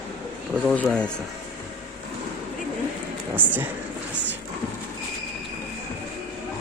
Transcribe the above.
Продолжается. Здравствуйте. Здравствуйте.